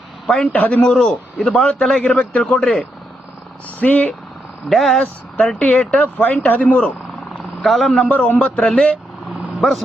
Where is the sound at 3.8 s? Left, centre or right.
Left.